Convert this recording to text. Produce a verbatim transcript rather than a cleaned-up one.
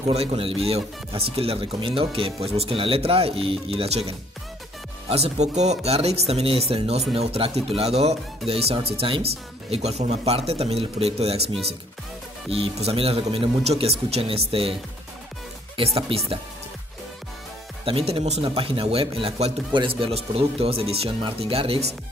Acorde con el video, así que les recomiendo que pues busquen la letra y, y la chequen. Hace poco Garrix también estrenó su nuevo track titulado These Are the Times, el cual forma parte también del proyecto de Axe Music. Y pues también les recomiendo mucho que escuchen este, esta pista. También tenemos una página web en la cual tú puedes ver los productos de edición Martin Garrix.